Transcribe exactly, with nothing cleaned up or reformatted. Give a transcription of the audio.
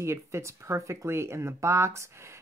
It fits perfectly in the box.